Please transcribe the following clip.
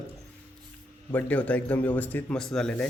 Birthday होता, एकदम व्यवस्थित मस्त झालेला आहे.